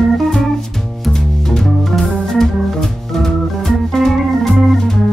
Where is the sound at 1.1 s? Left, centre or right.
Centre.